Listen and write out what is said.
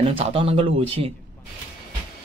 能找到那个路由器。